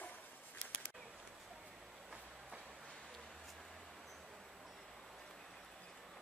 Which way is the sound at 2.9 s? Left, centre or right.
Centre.